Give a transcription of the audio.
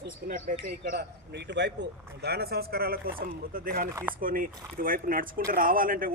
చూసుకున్నట్లయితే ఇక్కడ ఇటువైపు దాన సంస్కారాల కోసం మృతదేహాన్ని తీసుకొని ఇటువైపు నడుచుకుంటూ రావాలంటే.